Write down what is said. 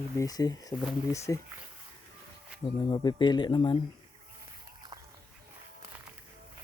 Busy, sobrang busy. So, may mapipili naman.